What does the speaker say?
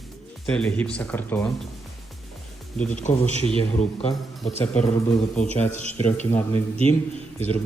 Стелі гіпсокартон. Додатково ще є грубка, бо це переробили, виходить, чотирьохкімнатний дім і зробили.